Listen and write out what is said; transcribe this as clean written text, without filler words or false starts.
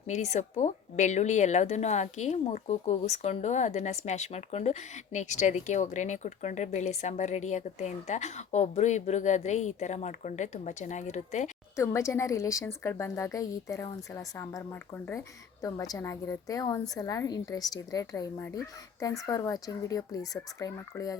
ಮಿರಿ ಸೊಪ್ಪು, ಬೆಳ್ಳುಳ್ಳಿ ಎಲ್ಲದನ್ನು ಹಾಕಿ ಮೂರು ಕೂಗಿಸ್ಕೊಂಡು ಅದನ್ನು ಸ್ಮ್ಯಾಶ್ ಮಾಡಿಕೊಂಡು ನೆಕ್ಸ್ಟ್ ಅದಕ್ಕೆ ಒಗ್ಗರಣೆ ಕುಟ್ಕೊಂಡ್ರೆ ಬೇಳೆ ಸಾಂಬಾರು ರೆಡಿ ಆಗುತ್ತೆ ಅಂತ. ಒಬ್ಬರು ಇಬ್ರಿಗಾದರೆ ಈ ಥರ ಮಾಡಿಕೊಂಡ್ರೆ ತುಂಬ ಚೆನ್ನಾಗಿರುತ್ತೆ. ತುಂಬ ಜನ ರಿಲೇಷನ್ಸ್ಗಳು ಬಂದಾಗ ಈ ಥರ ಒಂದು ಸಲ ಸಾಂಬಾರು ಮಾಡಿಕೊಂಡ್ರೆ ತುಂಬ ಚೆನ್ನಾಗಿರುತ್ತೆ. ಒಂದು ಸಲ ಇಂಟ್ರೆಸ್ಟ್ ಇದ್ದರೆ ಟ್ರೈ ಮಾಡಿ. Thanks for watching video. Please subscribe ಮಾಡ್ಕೊಳ್ಳಿ.